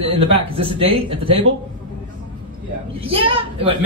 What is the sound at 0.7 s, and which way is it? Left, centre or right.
Speech, centre.